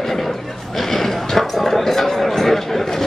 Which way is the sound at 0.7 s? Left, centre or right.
Centre.